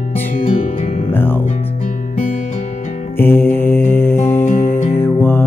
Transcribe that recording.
To melt. It